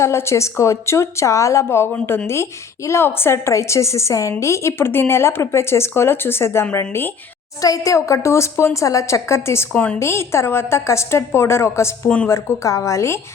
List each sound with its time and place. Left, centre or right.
0.0 s a woman's voice: left
4.8 s a woman's voice: left
7.6 s a woman's voice: left
9.7 s a woman's voice: left
10.0 s a woman's voice: left
12.0 s a woman's voice: centre
12.6 s a woman's voice: left